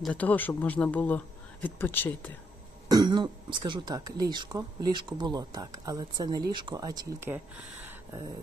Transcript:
Для того, щоб можна було відпочити. Ну, скажу так, ліжко було так, але це не ліжко, а тільки.